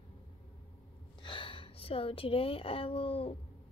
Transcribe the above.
So today I will